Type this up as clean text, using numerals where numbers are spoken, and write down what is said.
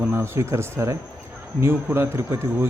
ಸ್ವೀಕರಿಸ್ತಾರೆ. ನೀವು ಕೂಡ ತಿರುಪತಿಗೆ ಹೋಗಿ.